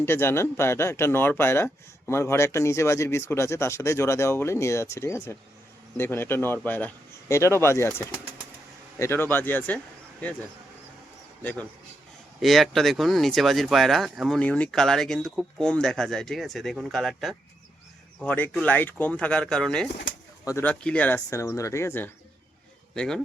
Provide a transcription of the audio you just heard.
জানান পায়রাটা একটা নর পায়রা। আমার ঘরে একটা নিচে বাজির বিস্কুট আছে, তার সাথে জোড়া দেওয়া বলে নিয়ে যাচ্ছে, ঠিক আছে। দেখুন একটা নর পায়রা, এটারও বাজি আছে, এটারও বাজি আছে, ঠিক আছে। দেখুন এই একটা দেখুন নিচে বাজির পায়রা, এমন ইউনিক কালারে কিন্তু খুব কম দেখা যায়, ঠিক আছে। দেখুন কালারটা, ঘরে একটু লাইট কম থাকার কারণে অতটা ক্লিয়ার আসছে না বন্ধুরা, ঠিক আছে। দেখুন।